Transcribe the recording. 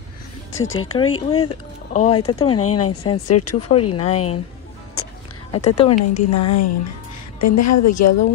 To decorate with. Oh, I thought they were 99 cents. They're $2.49. I thought they were 99. Then they have the yellow.